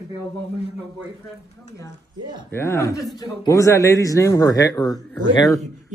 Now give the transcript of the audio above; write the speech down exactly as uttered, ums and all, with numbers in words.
Available, I have no boyfriend. Oh, yeah. Yeah. Yeah. I'm just joking. What was that lady's name? Her hair, her, her hair?